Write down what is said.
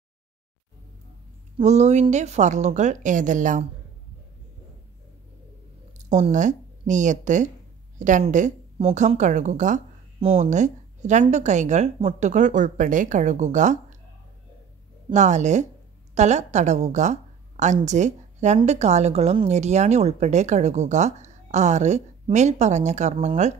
വുളുവിന്റെ ഫർളുകൾ ഏതെല്ലാം? 1. നിയ്യത്ത്. 2. മുഖം കഴുകുക. 3. രണ്ടു കൈകൾ മുട്ടുകൾ ഉൾപ്പെടെ കഴുകുക. 4. തല തടവുക. 5. രണ്ട് കാലുകളും ഞെരിയാണി ഉൾപ്പെടെ കഴുകുക. 6. മേൽപ്പറഞ്ഞ കർമ്മങ്ങൾ.